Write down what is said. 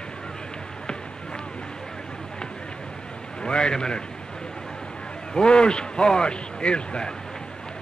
Wait a minute. Whose horse is that?